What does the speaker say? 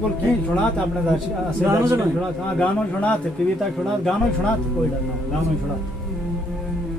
बिल्कुल, खिन छुड़ात अपने दर्शक, गानो छुड़ात, हाँ, गानो छुड़ात, कविता छुड़ात, गानो छुड़ात, कोई डर ना, गानो छुड़ात।